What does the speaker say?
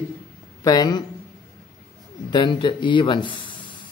Events.